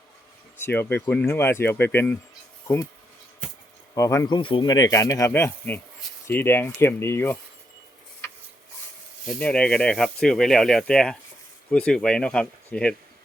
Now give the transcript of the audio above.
เสียวไปคุณหรือว่าเสียวไปเป็นคุ้ม พอพันธุ์คุ้มฝูงก็ได้กันนะครับเด้อนี่สีแดงเข้มดีอยู่ เฮ็ดแนวใดก็ได้ครับซื้อไปแล้วแล้วแต่ ผู้ซื้อไปเนาะครับสิเฮ็ด